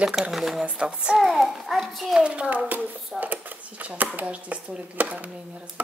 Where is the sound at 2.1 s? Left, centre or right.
Right.